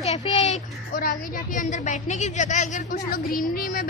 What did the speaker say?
Cafe है एक, और आगे जाके अंदर बैठने की जगह है। अगर कुछ लोग ग्रीनरी में।